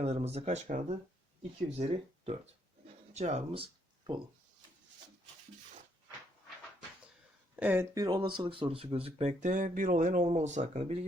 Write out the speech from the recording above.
Kenarımızda kaç kaldı? 2 üzeri 4. Cevabımız Bolu. Evet, bir olasılık sorusu gözükmekte. Bir olayın olma olasılığı hakkında bilgi